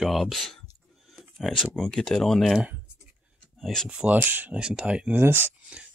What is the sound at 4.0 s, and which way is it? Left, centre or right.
Speech, right.